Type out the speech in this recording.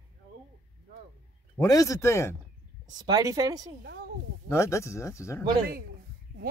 No. What is it then? Spidey Fantasy? No. No, that's his internet. What is it?